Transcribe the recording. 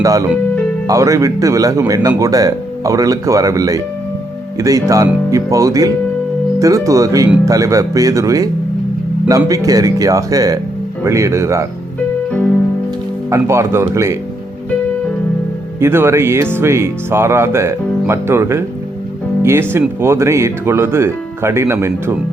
கண்டாலும் அவரை விட்டு விலகும் எண்ணம் கூட அவர்களுக்கு வரவில்லை. இதைத்தான் இப்பகுதியில் திருத்தூதர்களின் தலைவர் பேதுருவே நம்பிக்கை அறிக்கையாக வெளியிடுகிறார். அன்பார்ந்தவர்களே, இதுவரை இயேசுவை சாராத மற்றவர்கள் இயேசுவின் போதனை ஏற்றுக்கொள்வது கடினம் என்றும்.